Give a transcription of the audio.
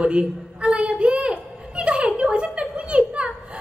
ดี อะไรอะพี่ พี่ก็เห็นอยู่ว่าฉันเป็นผู้หญิงอะ